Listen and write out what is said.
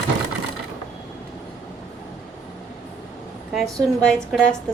काय सुनबाईचकडं असतं.